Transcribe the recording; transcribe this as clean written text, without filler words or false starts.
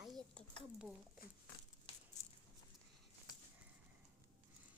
Тока Боку.